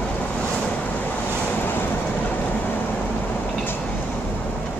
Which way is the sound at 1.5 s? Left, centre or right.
Left.